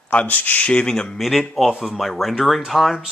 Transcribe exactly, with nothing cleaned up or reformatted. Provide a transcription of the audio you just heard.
I'm shaving a minute off of my rendering times.